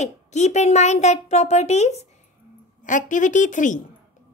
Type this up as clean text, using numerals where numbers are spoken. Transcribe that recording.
Keep in mind that properties. Activity 3.